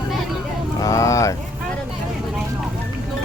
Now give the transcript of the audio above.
ไป